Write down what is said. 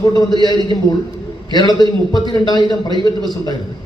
മന്ത്രിയായിരിക്കുമ്പോൾ കേരളത്തിൽ 32,000 private bus ഉണ്ടായിരുന്നു.